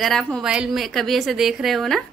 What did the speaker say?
अगर आप मोबाइल में कभी ऐसे देख रहे हो ना।